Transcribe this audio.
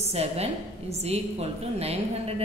7 is equal to 900.